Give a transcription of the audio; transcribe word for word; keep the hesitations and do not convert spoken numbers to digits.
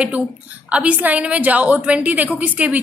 To. अब इस line में जाओ और ट्वेंटी देखो किसके बीच।